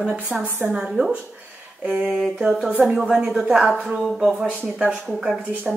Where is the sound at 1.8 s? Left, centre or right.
Centre.